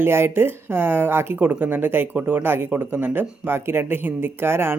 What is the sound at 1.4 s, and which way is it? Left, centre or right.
Speech, right.